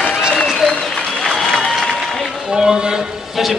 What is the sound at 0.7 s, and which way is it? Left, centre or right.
Applause, centre.